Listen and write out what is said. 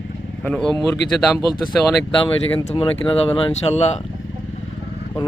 কারণ ও মুরগির যে দাম বলতেছে অনেক দাম, এটা কিন্তু মনে হয় কেনা যাবে না ইনশাল্লাহ।